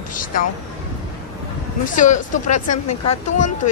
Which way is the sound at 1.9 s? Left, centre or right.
Left.